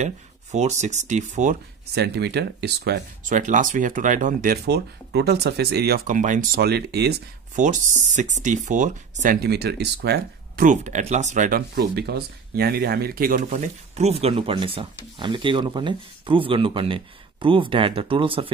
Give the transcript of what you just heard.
464 centimeter square. So at last we have to write down, therefore total surface area of combined solid is 464 centimeter square. Proved. At last write down proof, because यहाँनिर हामीले के गर्नुपर्ने? Proof गर्नुपर्ने छ। हामीले के गर्नुपर्ने? Proof गर्नुपर्ने। Prove that the total surface